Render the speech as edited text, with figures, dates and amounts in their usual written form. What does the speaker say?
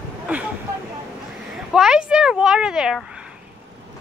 Why is there water there?